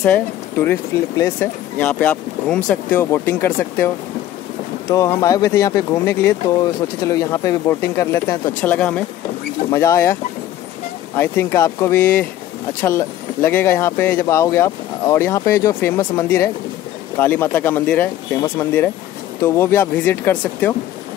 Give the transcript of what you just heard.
है, tourist place है, यहाँ पे आप घूम सकते हो, बोटिंग कर सकते हो। तो हम आए हुए थे यहाँ पे घूमने के लिए, तो सोचे चलो यहाँ पे भी बोटिंग कर लेते हैं, तो अच्छा लगा हमें, मज़ा आया। I think आपको भी अच्छा लगेगा यहाँ पे जब आओगे आप। और यहाँ पे जो फेमस मंदिर है, काली माता का मंदिर है, फेमस मंदिर है, तो वो भी आप विज़िट कर सकते हो।